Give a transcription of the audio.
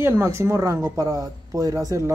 Y el máximo rango para poder hacer la